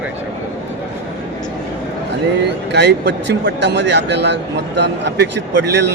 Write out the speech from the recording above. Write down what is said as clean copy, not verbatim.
आणि काही पश्चिम पट्ट्यामध्ये आपल्याला मतदान अपेक्षित पडलेलं.